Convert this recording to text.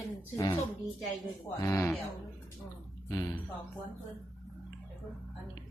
ชื่นชมดีใจอยู่ ขวดแก้ว ขอบคุณเพิ่น อันนี้